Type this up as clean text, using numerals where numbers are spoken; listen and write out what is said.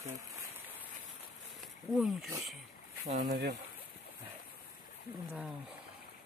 Ой, ничего себе. А, наверх. Да.